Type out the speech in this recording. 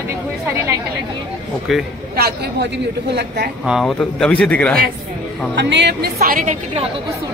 देखो ये सारी लाइटें लगी है। ओके। रात को भी बहुत ही ब्यूटीफुल लगता है। हाँ वो तो अभी से दिख रहा है। Yes. हाँ। हमने अपने सारे टाइप के ग्राहकों को सूट।